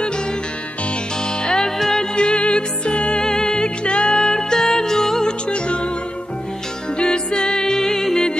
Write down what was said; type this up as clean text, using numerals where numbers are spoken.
Evvel yükseklerden uçtu, düze indi.